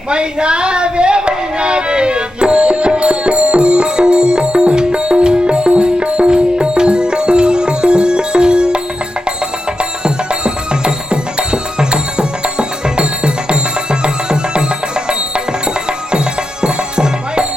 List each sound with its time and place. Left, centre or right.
0.1 s music: right
10.0 s music: right
16.6 s music: right